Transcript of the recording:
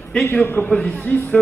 Et qui nous propose ici ce